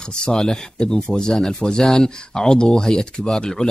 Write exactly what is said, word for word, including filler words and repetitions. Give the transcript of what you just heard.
صالح ابن فوزان الفوزان، عضو هيئة كبار العلماء.